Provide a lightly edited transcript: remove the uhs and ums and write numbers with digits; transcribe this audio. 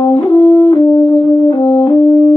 (no speech)